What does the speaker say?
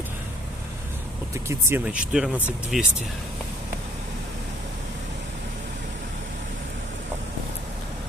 От такі ціни 14 200.